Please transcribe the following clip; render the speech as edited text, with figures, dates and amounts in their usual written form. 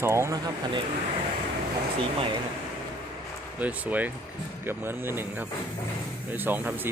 สองนะครับคันนี้ ทำสีใหม่นะ เลยสวยเกือบเหมือนมือหนึ่งครับ มือสองทำสี